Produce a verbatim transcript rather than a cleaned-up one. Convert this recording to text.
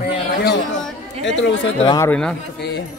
Esto lo usó. Lo van a arruinar.